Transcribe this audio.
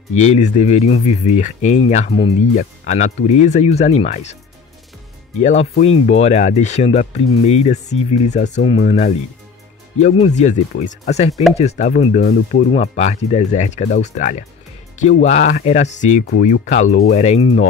E eles deveriam viver em harmonia a natureza e os animais. E ela foi embora, deixando a primeira civilização humana ali. E alguns dias depois, a serpente estava andando por uma parte desértica da Austrália, que o ar era seco e o calor era enorme.